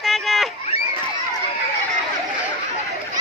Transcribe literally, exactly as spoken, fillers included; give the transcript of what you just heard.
Taga.